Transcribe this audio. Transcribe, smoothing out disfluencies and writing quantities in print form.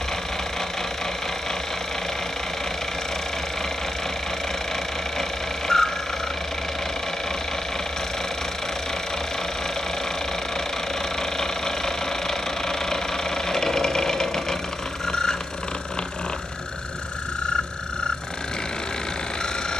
(no speech)